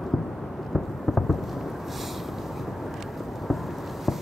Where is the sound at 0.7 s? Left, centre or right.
Centre.